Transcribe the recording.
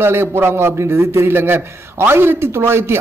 அலைய போறாங்க அப்படின்றது தெரியலங்க. 1900.